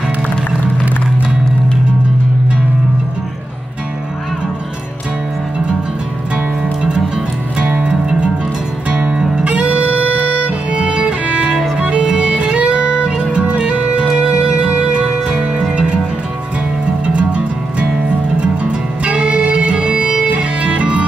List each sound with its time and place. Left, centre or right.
6.6 s music: centre
9.1 s music: centre
9.4 s music: right
17.0 s music: right